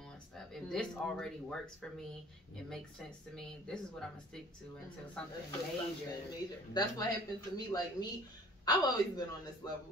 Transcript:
Stuff. If this already works for me, it makes sense to me, this is what I'm gonna stick to until something major. That's what happened to me. Like me, I've always been on this level.